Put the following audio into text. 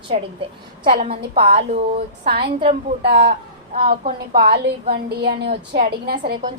అడిగితే చాలామంది పాలు సాయంత్రం పూట కొన్ని పాలు ఇవ్వండి అని వచ్చి అడిగినా సరే కొంచెం.